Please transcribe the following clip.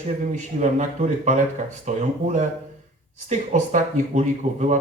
Wymyśliłem, na których paletkach stoją ule. Z tych ostatnich ulików była.